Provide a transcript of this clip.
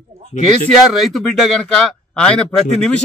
కేసీఆర్ రైతు బిడ్డ గనక ఆయన ప్రతి నిమిషం.